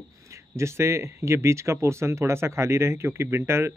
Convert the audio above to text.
जिससे ये बीच का पोर्शन थोड़ा सा खाली रहे, क्योंकि विंटर।